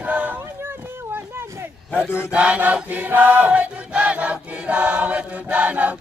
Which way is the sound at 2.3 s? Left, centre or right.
Centre.